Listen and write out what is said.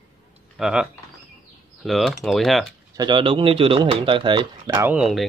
Đó. Lửa nguội ha, sao cho đúng, nếu chưa đúng thì chúng ta có thể đảo nguồn điện.